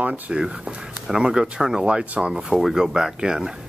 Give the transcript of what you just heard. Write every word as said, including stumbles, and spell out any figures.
Onto, and I'm gonna go turn the lights on before we go back in.